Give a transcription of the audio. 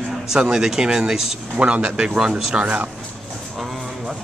Suddenly they came in and they went on that big run to start out. I